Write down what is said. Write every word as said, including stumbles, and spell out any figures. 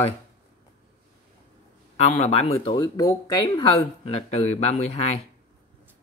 Ông là bảy mươi tuổi, bố kém hơn là trừ ba mươi hai.